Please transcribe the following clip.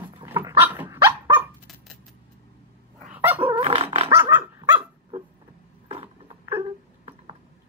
(no speech)